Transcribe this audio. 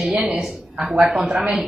Cheyennes a jugar contra México.